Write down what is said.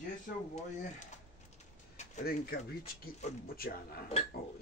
Gdzie są moje rękawiczki od bociana? O,